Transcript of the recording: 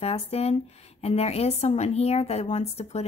Invest in. And there is someone here that wants to put